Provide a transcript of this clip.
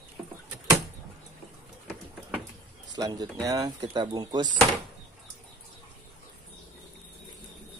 Selanjutnya kita bungkus.